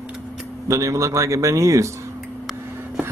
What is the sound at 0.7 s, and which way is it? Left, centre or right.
A man's voice, right.